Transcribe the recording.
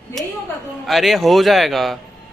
नहीं होगा दोनों। अरे हो जाएगा।